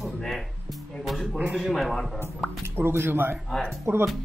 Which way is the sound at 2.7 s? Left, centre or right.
Right.